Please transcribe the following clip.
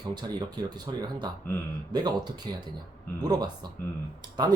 경찰이 이렇게 이렇게 처리를 한다. 내가 어떻게 해야 되냐? 물어봤어. 나는.